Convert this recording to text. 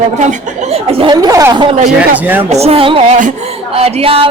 ပထမအရမ်းပြောတာဟုတ်လေ။အရမ်းပေါ့။အရမ်းပေါ့။အဲဒီက။